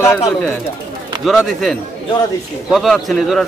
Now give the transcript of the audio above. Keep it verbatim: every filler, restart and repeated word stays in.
জোড়া দিছেন? জোড়া দিছি। কত আছেন এই জোড়া?